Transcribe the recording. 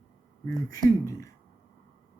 Mümkün değil.